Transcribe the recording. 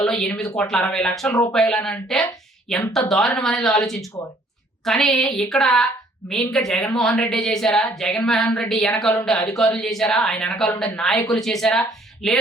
8,60,00,000 రూపాయలు అని అంటే ఎంత దారుణం అనేది ఆలోచించుకోవాలి. కానీ ఇక్కడ మెయిన్గా జగన్మోహన్ రెడ్డి చేశారా, జగన్మోహన్ రెడ్డి వెనకాల ఉండే అధికారులు చేశారా, ఆయన వెనకాల ఉండే నాయకులు చేశారా, లేదు.